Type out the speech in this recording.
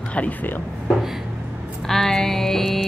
How do you feel? I